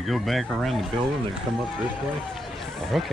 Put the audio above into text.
Go back around the building and come up this way? Okay.